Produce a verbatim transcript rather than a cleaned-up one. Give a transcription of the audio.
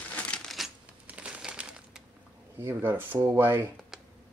Here we've got a four-way.